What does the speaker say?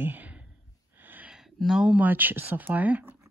No much so far.